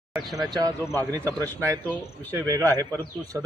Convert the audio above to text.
आरक्षणाच्या जो मागणीचा प्रश्न आहे तो विषय वेगळा आहे, परंतु सदर.